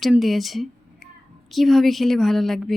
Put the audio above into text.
দিয়েছে, কিভাবে খেলে ভালো লাগবে।